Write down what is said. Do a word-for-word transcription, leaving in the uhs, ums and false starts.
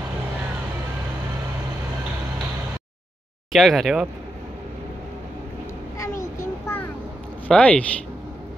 क्या खा रहे हो आप? I'm eating fries. Fries.